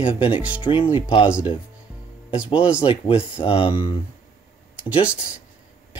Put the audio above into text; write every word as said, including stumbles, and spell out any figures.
Have been extremely positive, as well as like with um, just.